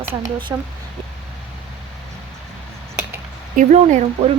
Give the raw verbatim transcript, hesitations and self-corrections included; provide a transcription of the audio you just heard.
சந்தோஷம். இவ்வளோ நேரம் பொறுமை.